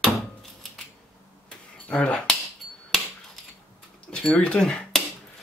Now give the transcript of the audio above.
Alter. Ich bin wirklich drin.